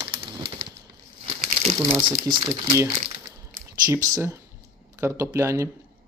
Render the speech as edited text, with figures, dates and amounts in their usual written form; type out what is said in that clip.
Тут у нас якісь такі чіпси картопляні.